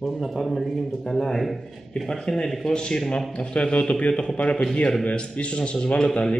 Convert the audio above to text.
Μπορούμε να πάρουμε λίγη με το καλάι. Και υπάρχει ένα ειδικό σύρμα, αυτό εδώ, το οποίο το έχω πάρει από GearBest. Ίσως να σας βάλω τα link.